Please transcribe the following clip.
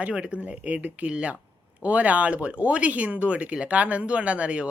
ആരും എടുക്കുന്നില്ല, എടുക്കില്ല. ഒരാൾ പോലും, ഒരു ഹിന്ദു എടുക്കില്ല. കാരണം എന്തുകൊണ്ടാണെന്നറിയോ?